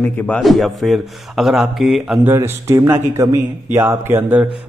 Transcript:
के बाद, या फिर अगर आपके अंदर स्टेमिना की कमी है या आपके अंदर